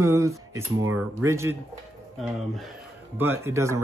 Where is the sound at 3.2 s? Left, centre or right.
Centre.